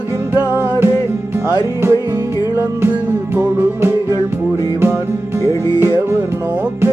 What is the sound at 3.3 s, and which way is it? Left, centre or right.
Music, right.